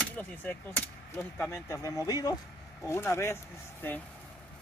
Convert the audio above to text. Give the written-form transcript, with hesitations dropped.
Y los insectos lógicamente removidos, o una vez.